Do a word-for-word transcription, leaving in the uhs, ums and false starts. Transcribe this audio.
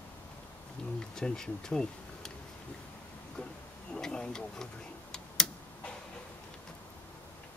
No tension at all. Got it wrong angle probably.